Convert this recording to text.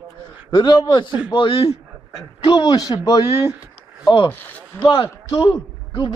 Robert się boi, Kubu się boi. O, tu, Kubu.